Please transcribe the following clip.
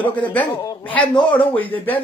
Been maxaad noo odhan weyday been?